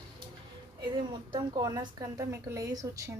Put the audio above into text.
ఇది మొత్తం కార్నర్స్కి అంతా మీకు లేస్ వచ్చింది.